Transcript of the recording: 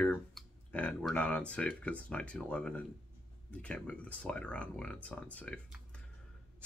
Here, and we're not on safe because it's 1911 and you can't move the slide around when it's on safe.